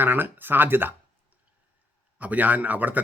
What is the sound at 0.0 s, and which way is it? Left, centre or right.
Speech, right.